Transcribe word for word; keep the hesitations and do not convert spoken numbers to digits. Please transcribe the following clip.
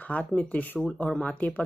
हाथ में त्रिशूल और माथे पर।